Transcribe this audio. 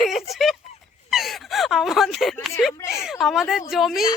গেছে। আমাদের জমি।